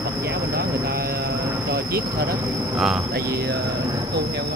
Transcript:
Phật giáo bên đó người ta cho chiếc thôi đó. À. Tại vì tu theo.